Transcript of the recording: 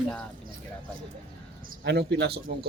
Na pinaghirapan namin na Anong pinasok mong